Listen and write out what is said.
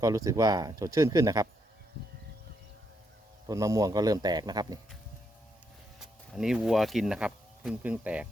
ก็รู้สึกว่าสดชื่นขึ้นนะครับ ต้นมะม่วงก็เริ่มแตกนะครับนี่ อันนี้วัวกินนะครับเพิ่งแตก